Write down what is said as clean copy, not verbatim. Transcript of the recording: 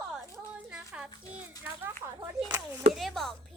ขอโทษนะคะพี่แล้วก็ขอโทษที่หนูไม่ได้บอกพี่